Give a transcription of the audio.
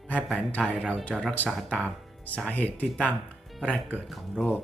แพทย์แผนไทยเราจะรักษาตามสาเหตุที่ตั้งแรกเกิดของโรค